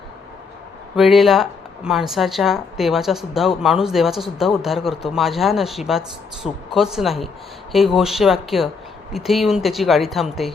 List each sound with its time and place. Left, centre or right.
0.9 s a man's voice: centre